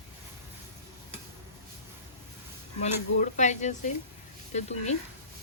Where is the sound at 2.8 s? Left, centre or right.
Left.